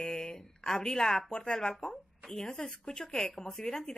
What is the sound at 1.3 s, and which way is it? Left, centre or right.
Speech, centre.